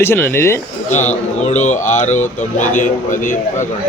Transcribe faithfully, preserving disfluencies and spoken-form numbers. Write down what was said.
ఇది మూడు ఆరు తొమ్మిది పది పదకొండు.